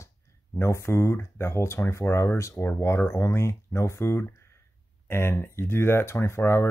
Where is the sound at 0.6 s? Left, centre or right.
Left.